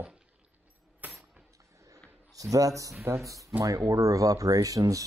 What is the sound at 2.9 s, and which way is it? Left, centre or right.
Speech, right.